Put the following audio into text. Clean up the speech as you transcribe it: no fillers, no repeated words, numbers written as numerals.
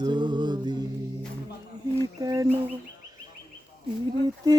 যদি কেন? প্রীতি।